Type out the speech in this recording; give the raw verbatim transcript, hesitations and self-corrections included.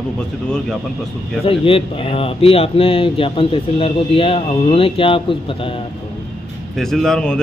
उपस्थित हुए और ज्ञापन प्रस्तुत किया। अच्छा, ये अभी आपने ज्ञापन तहसीलदार को दिया है, उन्होंने क्या कुछ बताया आपको? तहसीलदार महोदय।